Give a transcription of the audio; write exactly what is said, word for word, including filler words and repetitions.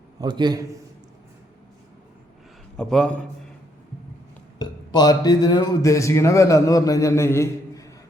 Okay, അപ്പോൾ party ഇതിന് ഉദ്ദേശിക്കുന്ന വില എന്ന് പറഞ്ഞു കഴിഞ്ഞിട്ടുണ്ടെങ്കിൽ.